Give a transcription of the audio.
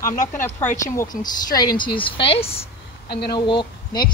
I'm not going to approach him walking straight into his face. I'm going to walk next.